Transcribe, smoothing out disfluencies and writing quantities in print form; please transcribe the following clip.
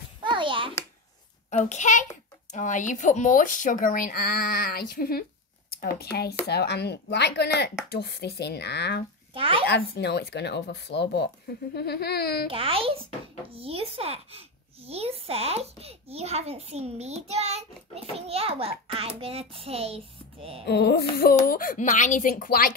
Well, yeah. Okay. Oh, you put more sugar in. Ah. Okay, so I'm like gonna duff this in now. Guys? I know it's gonna overflow, but... Guys, you said you haven't seen me do anything yet. Well, I'm gonna taste it. Oh, mine isn't quite